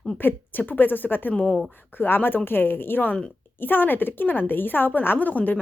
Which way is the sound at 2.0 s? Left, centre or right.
Left.